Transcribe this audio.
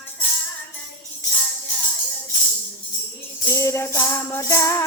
તીર કામઢા.